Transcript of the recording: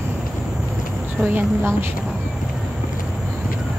So, yan lang siya.